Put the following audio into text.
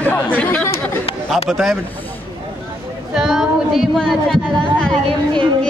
आप बताएं बेटा। सर, मुझे बहुत अच्छा लगा सारे गेम खेल के।